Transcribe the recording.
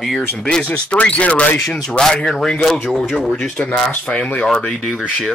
Years in business, 3 generations right here in Ringgold, Georgia. We're just a nice family RV dealership.